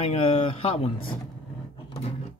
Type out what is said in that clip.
Hot ones.